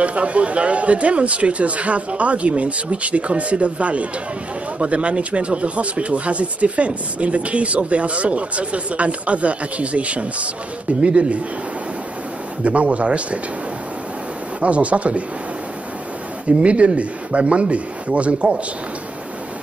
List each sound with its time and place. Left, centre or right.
0.0 s speech: right
12.6 s speech: right
14.6 s speech: right
16.6 s speech: right